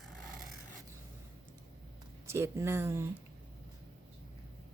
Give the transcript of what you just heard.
71